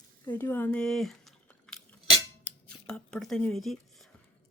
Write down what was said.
എരിവാന്നേ പപ്പടത്തിന് എരി.